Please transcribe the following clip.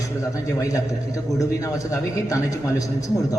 जाताना जे वाई लागतं तिथं गोडवली नावाचं गाव आहे, हे तानाजी मालुसरेंचं मूळ गाव.